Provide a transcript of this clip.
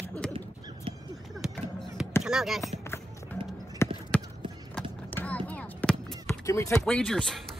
Come out, guys. Oh, damn. Can we take wagers?